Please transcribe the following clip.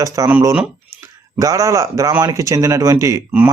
స్థానంలోను, గాడాల గ్రామానికి చెందినటువంటి